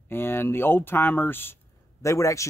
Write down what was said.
And the old timers, they would actually